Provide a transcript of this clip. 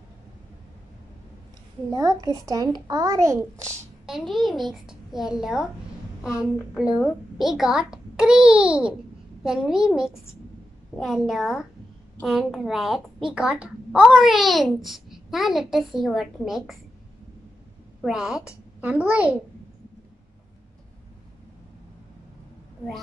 Look, it turned orange. When we mixed yellow and blue, we got green. When we mixed yellow and red, we got orange. Now let us see what makes red and blue.